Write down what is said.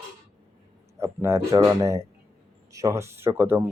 আপনার চরণে সহস্র কদম।